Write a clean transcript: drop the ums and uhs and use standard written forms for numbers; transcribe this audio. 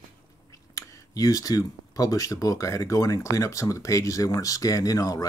used to publish the book. I had to go in and clean up some of the pages. They weren't scanned in all right.